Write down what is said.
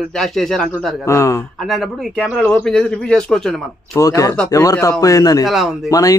Dash చేశారు అంటుంటారు కదా. అంటే ఈ కెమెరాలు ఓపెన్ చేసి రివ్యూ చేసుకోవచ్చు మనం. ఎవరు తప్పు అయిందని ఎలా ఉంది. మన.